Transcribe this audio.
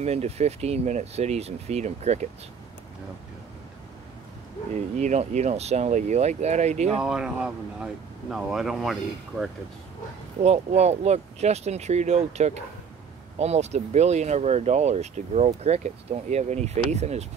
Into 15-minute cities and feed them crickets. Oh, God. You don't sound like you like that idea. No, I don't have an I. No, I don't want to eat crickets. Well, look, Justin Trudeau took almost a billion of our dollars to grow crickets. Don't you have any faith in his